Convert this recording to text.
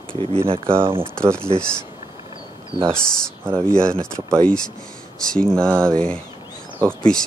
Que viene acá a mostrarles las maravillas de nuestro país sin nada de auspicio.